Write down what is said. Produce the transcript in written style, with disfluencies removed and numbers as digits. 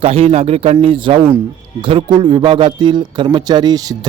काही नागरिकांनी जाऊन घरकुल विभागातील कर्मचारी सिद्ध.